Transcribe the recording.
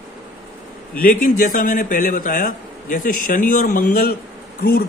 लेकिन जैसा मैंने पहले बताया, जैसे शनि और मंगल क्रूर